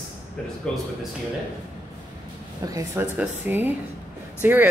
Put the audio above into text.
That goes with this unit. Okay, so let's go see. So here we are.